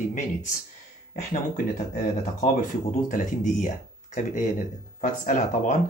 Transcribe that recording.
minutes. إحنا ممكن نتقابل في غضون 30 دقيقة. فتسألها طبعا.